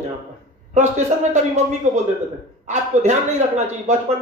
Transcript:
यहाँ पर। फ्रस्ट्रेशन में कभी मम्मी को बोल देते थे, आपको ध्यान नहीं रखना चाहिए, बचपन।